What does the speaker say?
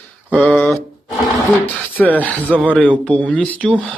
Тут це заварив повністю.